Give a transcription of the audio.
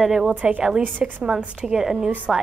That it will take at least 6 months to get a new slide.